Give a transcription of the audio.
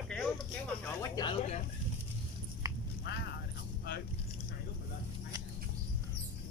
Kéo Trời quá trời luôn kìa. Má. Ừ.